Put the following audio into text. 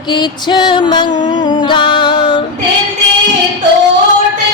किछ मंगा। देंदे तोट।